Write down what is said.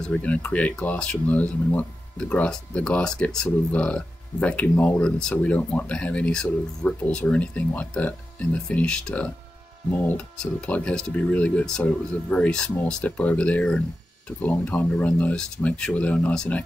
We're going to create glass from those, and we want the glass gets sort of vacuum molded, and so we don't want to have any sort of ripples or anything like that in the finished mold. So the plug has to be really good. So it was a very small step over there, and took a long time to run those to make sure they were nice and